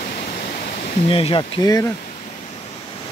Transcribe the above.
Minha jaqueira.